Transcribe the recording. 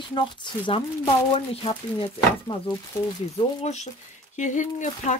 Noch zusammenbauen. Ich habe ihn jetzt erstmal so provisorisch hier hingepackt.